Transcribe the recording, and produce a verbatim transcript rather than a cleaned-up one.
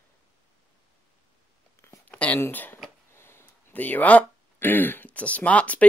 And there you are. It's a smart speaker.